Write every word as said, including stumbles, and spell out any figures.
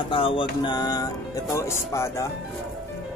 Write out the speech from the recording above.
Tawag na ito, espada.